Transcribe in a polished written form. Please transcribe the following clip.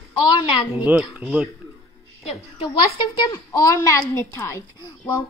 Are magnetized. Look, look. The rest of them are magnetized. Well,